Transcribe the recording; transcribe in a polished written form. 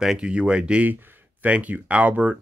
Thank you, UAD. Thank you, Albert.